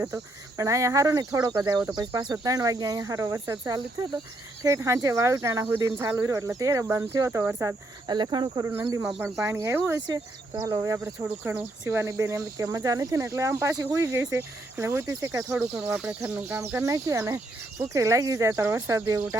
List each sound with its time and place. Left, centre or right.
0.0 s speech: centre